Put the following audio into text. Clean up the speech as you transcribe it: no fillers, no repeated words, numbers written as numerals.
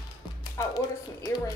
I ordered some earrings.